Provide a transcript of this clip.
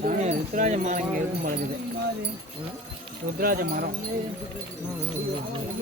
ருத்ராஜ மரம் இங்கே இருக்கும் பழகுது. ருத்ராஜ மரம்.